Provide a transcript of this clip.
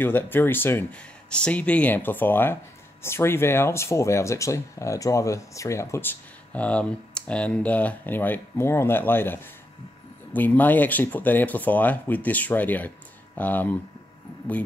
Of that very soon. CB amplifier, three valves, four valves actually, driver, three outputs. Anyway, more on that later. We may actually put that amplifier with this radio. We